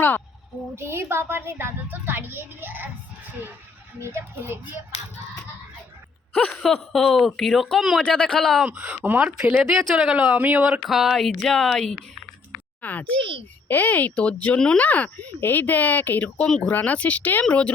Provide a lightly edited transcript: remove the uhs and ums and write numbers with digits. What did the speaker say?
ওরে বাবা রে, দাদা তো তাড়িয়ে দিয়ে আসছে, মেয়েটা ফেলে দিয়ে পালায়। কিরকম মজা দেখালাম, আমার ফেলে দিয়ে চলে গেল, আমি আবার খাই যাই। আজ কি? এই তোর জন্য না, এই দেখ, এরকম ঘোরানা সিস্টেম রোজ।